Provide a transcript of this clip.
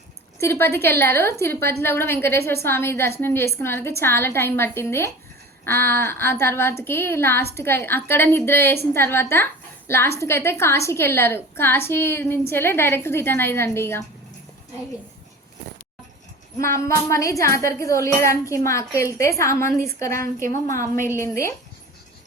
తిరుపతికి వెళ్ళారు. తిరుపతిలో కూడా వెంకటేశ్వర స్వామి దర్శనం చేసుకున్న వాళ్ళకి చాలా టైం పట్టింది. ఆ తర్వాతకి లాస్ట్కి అక్కడ నిద్ర చేసిన తర్వాత లాస్ట్కి అయితే కాశీకి వెళ్ళారు. కాశీ నుంచెల్లే డైరెక్ట్ రిటర్న్ అయ్యిందండి. ఇక మా అమ్మమ్మని జాతరకి తోలియడానికి మా అక్క వెళ్తే సామాన్ తీసుకురావడానికి ఏమో మా అమ్మ వెళ్ళింది.